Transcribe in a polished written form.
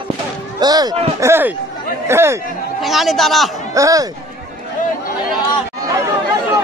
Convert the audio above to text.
Ei, ei, ei. Tengani dara. Ei.